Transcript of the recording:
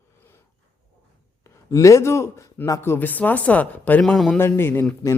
లేదు, నాకు విశ్వాస పరిమాణం ఉందండి, నేను